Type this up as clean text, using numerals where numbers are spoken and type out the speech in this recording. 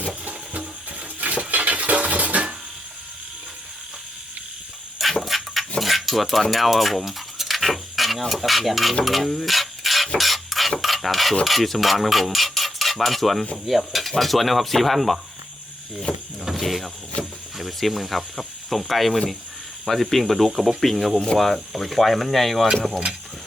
ถั่วตอนเงาครับผม เงากับแกบ ตามสูตรพี่สมรครับผม บ้านสวน เรียบ บ้านสวนนะครับ4,000บ่ โอเคครับผมเดี๋ยวไปซิมกันครับกับต้มไก่มื้อนี้ว่าจะปิ้งปลาดุกกับบ่ปิ้งครับผมเพราะว่าเอาไปปล่อยให้มันใหญ่ก่อนครับผม